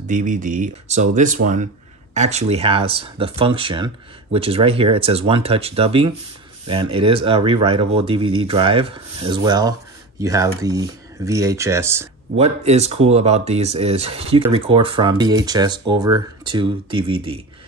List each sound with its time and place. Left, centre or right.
0.0 s speech: right; by 12.1 s centre
12.4 s speech: right